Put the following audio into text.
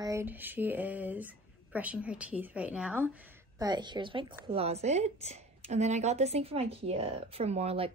She is brushing her teeth right now, but here's my closet. And then I got this thing from IKEA for more like